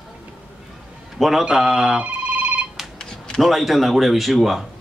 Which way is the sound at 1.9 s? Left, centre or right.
Right.